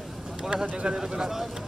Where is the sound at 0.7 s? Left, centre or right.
Right.